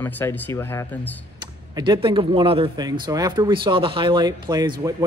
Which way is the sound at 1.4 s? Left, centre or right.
Centre.